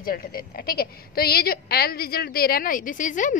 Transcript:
Result देता है, ठीक है। तो ये जो एल रिजल्ट दे रहा है ना, this is a